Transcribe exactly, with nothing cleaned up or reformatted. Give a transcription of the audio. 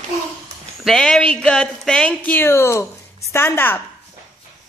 Very good. Thank you. Stand up.